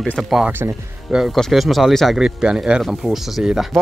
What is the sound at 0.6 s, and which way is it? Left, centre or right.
Speech, right.